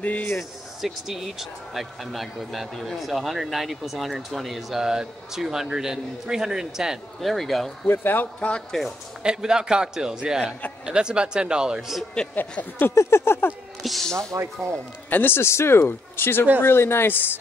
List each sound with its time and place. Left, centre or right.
0.0 s speech: left
0.4 s speech: centre
7.8 s speech: left
8.4 s speech: centre
9.2 s speech: centre
12.4 s speech: left
12.9 s a sound: left
13.8 s speech: centre
14.4 s speech: right
15.0 s speech: left